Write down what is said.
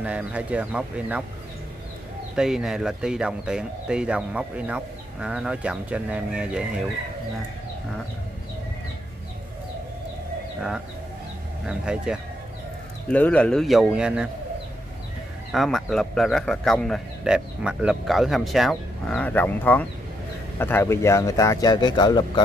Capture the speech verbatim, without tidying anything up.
Anh em thấy chưa, móc inox. Ti này là ti đồng tiện, ti đồng móc inox. Đó, nói chậm cho anh em nghe dễ hiểu nha. Đó. Đó. Anh em thấy chưa? Lưới là lưới dù nha anh em. Đó, mặt lụp là rất là cong nè, đẹp, mặt lụp cỡ hai mươi sáu, đó, rộng thoáng. Ở thời bây giờ người ta chơi cái cỡ lụp cỡ.